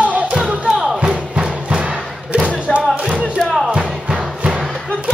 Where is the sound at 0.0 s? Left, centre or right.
Right.